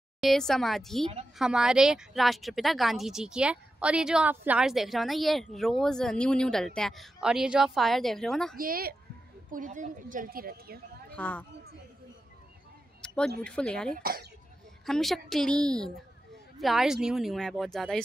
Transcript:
ये समाधि हमारे राष्ट्रपिता गांधी जी की है। और ये जो आप फ्लावर्स देख रहे हो ना, ये रोज़ न्यू न्यू डलते हैं। और ये जो आप फायर देख रहे हो ना, ये पूरे दिन जलती रहती है। हाँ, बहुत ब्यूटीफुल है यार ये, हमेशा clean, flowers new new है बहुत ज़्यादा।